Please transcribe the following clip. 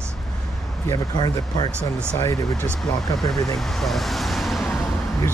If you have a car that parks on the side, it would just block up everything. So.